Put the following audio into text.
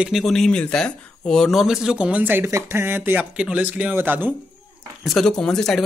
देखने को नहीं मिलता है। और नॉर्मल से जो common side effect हैं तो ये आपके नॉलेज के लिए मैं बता दूं, इसका जो कॉमन से साइड